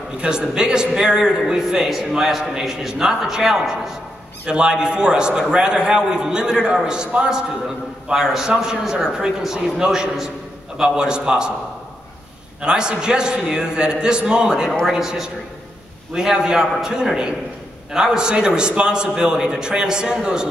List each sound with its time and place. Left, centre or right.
0.2 s a man's voice: centre
12.6 s a man's voice: centre